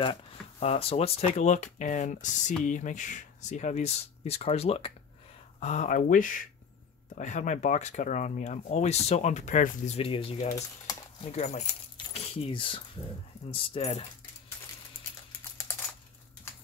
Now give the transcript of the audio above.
That. So let's take a look and see how these cards look. I wish that I had my box cutter on me. I'm always so unprepared for these videos, you guys. Let me grab my keys instead.